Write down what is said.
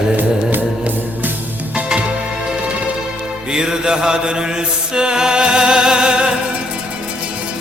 Bir daha dönülse.